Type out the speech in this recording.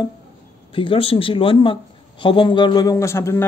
ꯐꯤꯒꯔꯁꯤꯡꯁꯤ ꯂꯣꯏꯅꯃꯛ ꯍꯧꯐꯝꯒ ꯂꯣꯏꯐꯝꯒ ꯁꯝꯖꯤꯟꯅ।